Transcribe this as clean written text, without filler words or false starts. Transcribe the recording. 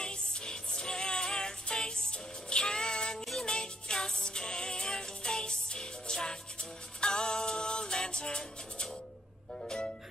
Square face. Can you make a square face? Jack O' Lantern.